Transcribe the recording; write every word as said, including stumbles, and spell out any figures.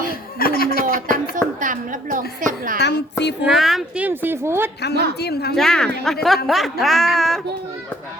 หนุ่มหล่อตำส้มตำรับรองแซ่บหลาย ตำซีฟู้ด น้ำจิ้มซีฟู้ด ทำน้ำจิ้มทำ จ้า ยังไม่ได้ตำส้มตำ